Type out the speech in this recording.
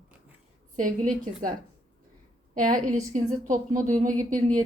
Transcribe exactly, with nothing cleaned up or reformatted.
Sevgili ikizler, eğer ilişkinizi topluma duyurma gibi bir niyet